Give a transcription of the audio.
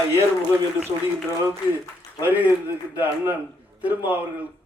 ஏறுமுகம் என்று சொல்லுகின்ற அளவுக்கு வருகின்ற அண்ணன் திருமா அவர்கள்.